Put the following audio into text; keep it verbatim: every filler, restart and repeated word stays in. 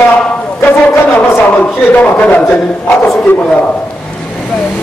Ka zo kana masa man ke gama kana aljani, haka suke ma yara.